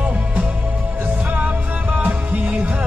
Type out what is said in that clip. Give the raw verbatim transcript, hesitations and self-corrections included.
साथ बाकी है।